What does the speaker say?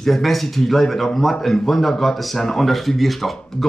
Daut meist nich to jleewen, daut mott een Wunda Gottes sennen, aundasch du wieescht doch